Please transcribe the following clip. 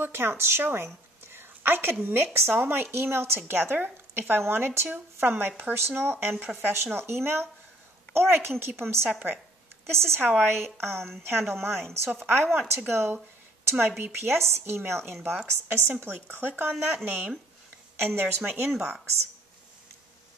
Accounts showing. I could mix all my email together if I wanted to from my personal and professional email, or I can keep them separate. This is how I handle mine. So if I want to go to my BPS email inbox, I simply click on that name and there's my inbox.